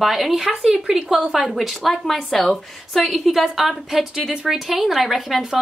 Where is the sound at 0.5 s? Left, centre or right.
Centre.